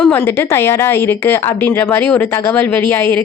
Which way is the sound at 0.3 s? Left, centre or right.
Left.